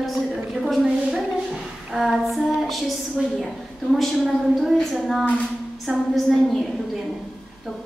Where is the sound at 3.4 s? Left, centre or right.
Centre.